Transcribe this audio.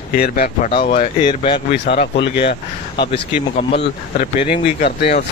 Air bag फटा हुआ है, एयर बैग भी सारा खुल गया। अब इसकी मुकम्मल रिपेयरिंग भी करते हैं और।